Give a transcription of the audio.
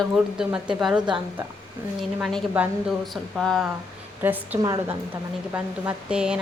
ಹುರಿದು ಮತ್ತೆ ಬರೋದಾ ಅಂತ. ಇನ್ನು ಮನೆಗೆ ಬಂದು ಸ್ವಲ್ಪ ರೆಸ್ಟ್ ಮಾಡೋದಂತ. ಮನೆಗೆ ಬಂದು ಮತ್ತೆ.